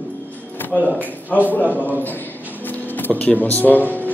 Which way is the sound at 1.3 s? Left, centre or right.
Left.